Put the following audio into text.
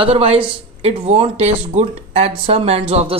Otherwise, it won't taste good at some ends of the